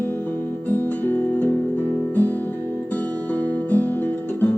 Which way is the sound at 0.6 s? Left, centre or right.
Left.